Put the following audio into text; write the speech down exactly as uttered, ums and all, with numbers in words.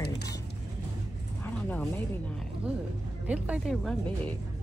I don't know, maybe not. Look, they look like they run big.